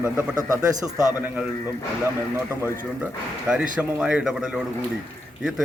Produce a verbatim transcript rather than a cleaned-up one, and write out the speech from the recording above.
ബന്ധപ്പെട്ട തദ്ദേശ സ്ഥാപനങ്ങളിലും എല്ലാം മേൽനോട്ടം വഹിച്ചുകൊണ്ട് കാര്യക്ഷമമായ ഇടപെടലോടുകൂടി ഈ.